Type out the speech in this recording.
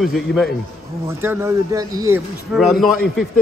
Was it you met him? Oh, I don't know the year. It was around 1915.